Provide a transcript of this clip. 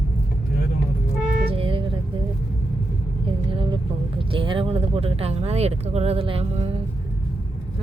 சேறு கிடக்கு. இதெல்லாம் இப்படி பொங்கு சேரை கொண்டு வந்து போட்டுக்கிட்டாங்கன்னா அதை எடுக்கக்கூடாது இல்லையாம்மா.